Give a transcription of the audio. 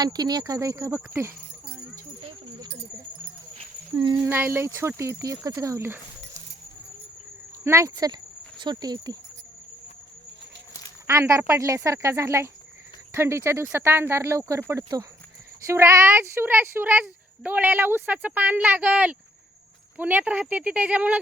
आणखीन एखादा एका बघते. नाही, लई छोटी आहे ती, एकच गावलं. नाही, चल, छोटी आहे ती. अंधार पडल्यासारखा झालाय. थंडीच्या दिवसात अंधार लवकर पडतो. शिवराज, शिवराज, शिवराज, डोळ्याला उसाचं पान लागल. पुण्यात राहते ती, त्याच्यामुळं.